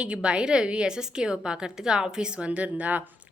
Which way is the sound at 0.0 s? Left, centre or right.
Right.